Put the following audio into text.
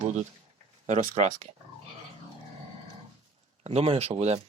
Будуть розкраски. Думаю, що буде.